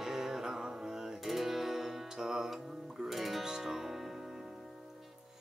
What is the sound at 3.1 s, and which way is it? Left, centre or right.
Music, centre.